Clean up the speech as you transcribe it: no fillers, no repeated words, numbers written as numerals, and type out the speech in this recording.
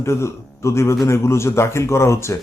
প্রতিবেদন এগুলো যে দাখিল করা হচ্ছে।